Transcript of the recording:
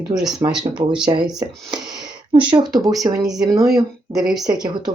Дуже смачно виходить. Ну що, хто був сьогодні зі мною, дивився, як я готувала.